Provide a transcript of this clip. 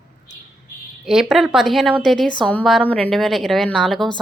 April 15వ తేదీ సోమవారం 2024వ.